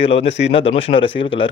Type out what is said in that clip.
இதில் வந்து சீனா தனுஷ் ரசிகர்கள் எல்லாருக்கும்.